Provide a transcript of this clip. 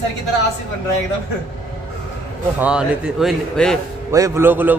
Sir की तरह आसिफ बन रहा है एकदम। ओ हाँ, नितिन वही ब्लॉग।